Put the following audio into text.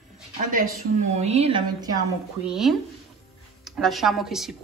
Adesso noi la mettiamo qui, lasciamo che si